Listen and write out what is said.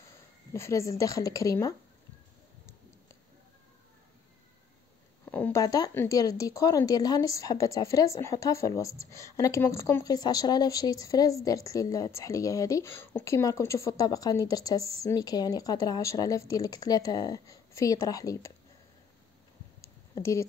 ال fraise لداخل الكريمة. ومن بعد ندير الديكور، ندير لها نصف حبه تاع fraise نحطها في الوسط. أنا كيما قلت لكم قيس 10,000 شريت fraise، درت لي التحلية هذه. وكيما راكم تشوفوا الطبقة اللي درتها سميكة، يعني قادرة 10,000 دير لك 3 في طرا حليب ديري.